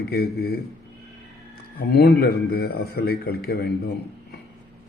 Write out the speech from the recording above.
அமௌண்ட்லேருந்து அசலை கழிக்க வேண்டும்.